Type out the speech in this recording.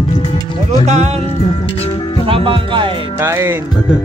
Pulutan, kasama ang kain. Kain.